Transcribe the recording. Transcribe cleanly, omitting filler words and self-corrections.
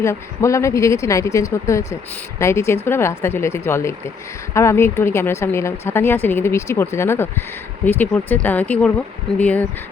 বললাম না ভিজে গেছি, নাইটি চেঞ্জ করতে হয়েছে। নাইটি চেঞ্জ করে আবার রাস্তায় চলে এসেছি জল দেখতে। আর আমি একটুখানি ক্যামেরার সামনে এলাম, ছাতা নিয়ে আসিনি কিন্তু বৃষ্টি পড়ছে জানো তো, বৃষ্টি পড়ছে, তা কী করবো দিয়ে।